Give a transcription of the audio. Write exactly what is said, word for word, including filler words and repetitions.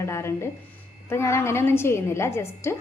ഇടാറുണ്ട്. ഇപ്പം ഞാൻ അങ്ങനെയൊന്നും ചെയ്യുന്നില്ല, ജസ്റ്റ്.